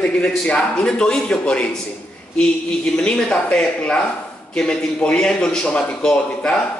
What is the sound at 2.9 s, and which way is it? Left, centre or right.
A man's voice, centre.